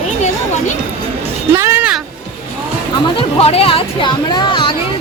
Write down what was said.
এই নেবো মানে? না না না, আমাদের ঘরে আছে, আমরা আগে।